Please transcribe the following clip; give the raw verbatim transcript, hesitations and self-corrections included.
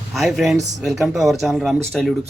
Hi friends, welcome to our channel Ramudu Style YouTube.